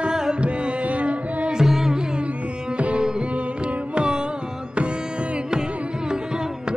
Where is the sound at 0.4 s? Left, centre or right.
Right.